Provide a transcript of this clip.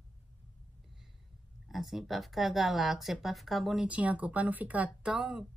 Assim, pra ficar galáxia, pra ficar bonitinha a cor, pra não ficar tão